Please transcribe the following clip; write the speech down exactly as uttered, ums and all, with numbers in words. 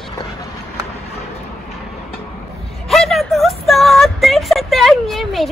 Hello दोस्तों, देख सकते हैं ये मेरी।